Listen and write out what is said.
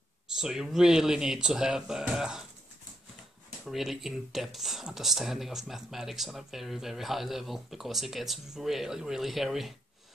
So you really need to have a really in-depth understanding of mathematics on a very, very high level, because it gets really, really hairy.